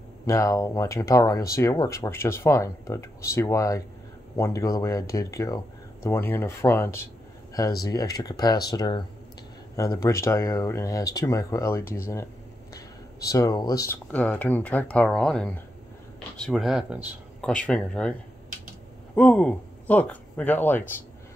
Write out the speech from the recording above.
Now, when I turn the power on, you'll see it works just fine, but we'll see why I wanted to go the way I did go. The one here in the front has the extra capacitor and the bridge diode, and it has two micro LEDs in it. So let's turn the TrakPower on and see what happens. Cross your fingers, right? Ooh, look, we got lights.